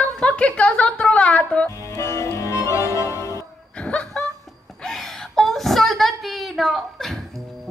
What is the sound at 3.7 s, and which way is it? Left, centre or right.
Snicker, centre.